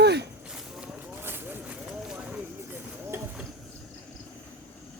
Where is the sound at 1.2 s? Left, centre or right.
Right.